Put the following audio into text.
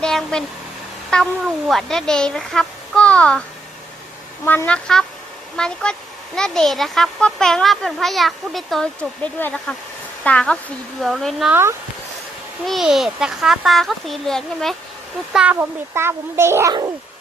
ดงเป็น ตำรวจนั่นเองนะครับ ก็ มันนะครับ มันก็ณเดชน์นะครับ ก็แปลงร่างเป็นพญาครุฑในตอนจบได้ด้วยนะครับ ตาเขาสีเหลืองเลยเนาะ นี่แต่คาตาเขาสีเหลืองใช่ไหมดูตาผมดิตาผมแดง